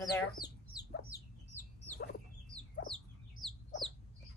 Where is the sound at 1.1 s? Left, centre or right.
Centre.